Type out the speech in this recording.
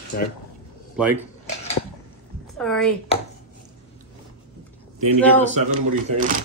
Okay. Blake? Sorry. Danny gave it a 7. What do you think?